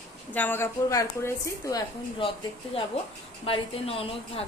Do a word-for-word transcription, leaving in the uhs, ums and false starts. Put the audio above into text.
জামা কাপড় বার করেছি, তো এখন রথ দেখতে যাব। বাড়িতে ননদ ভাগ।